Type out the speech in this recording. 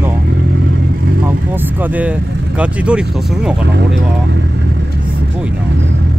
ハコスカでガチドリフトするのかな、俺は。すごいな。